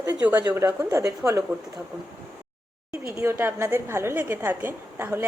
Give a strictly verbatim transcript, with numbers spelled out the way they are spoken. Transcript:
যোগাযোগ রাখুন, তাদের ফলো করতে থাকুন। ভিডিওটা আপনাদের ভালো লেগে থাকে তাহলে।